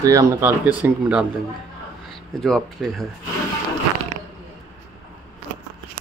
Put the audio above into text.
Tray हम निकाल के सिंक में डाल देंगे, ये जो आप ट्रे है।